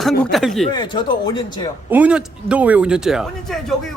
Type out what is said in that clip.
한국 딸기. 네, 저도 5년째요. 5년, 너 왜 5년째야? 5년째 여기.